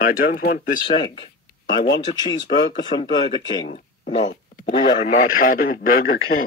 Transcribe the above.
I don't want this egg. I want a cheeseburger from Burger King. No, we are not having Burger King.